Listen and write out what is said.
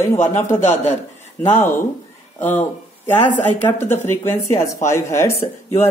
One after the other. Now, as I kept the frequency as 5 Hertz, you are